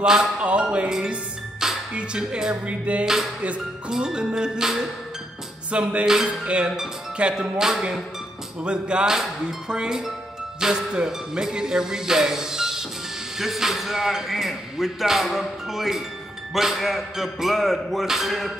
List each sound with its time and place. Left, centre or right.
0.0 s speech: centre
3.4 s music: centre
13.4 s a man's voice: centre